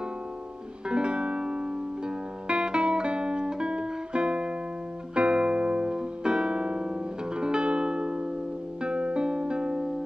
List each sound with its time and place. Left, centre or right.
0.8 s music: right